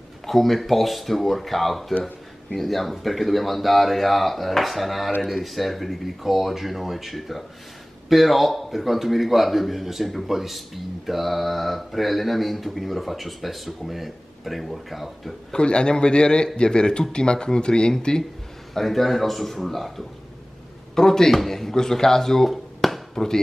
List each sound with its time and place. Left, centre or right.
0.3 s a man's voice: centre
15.5 s a man's voice: centre
18.7 s a man's voice: centre